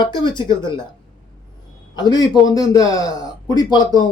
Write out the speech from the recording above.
தக்க வச்சுக்கிறது இல்லை. அதுலேயும் இப்போ வந்து இந்த குடிப்பழக்கம்.